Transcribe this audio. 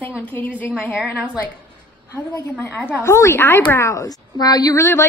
Thing when Katie was doing my hair, and I was like, how do I get my eyebrows? Holy eyebrows. Wow, you really like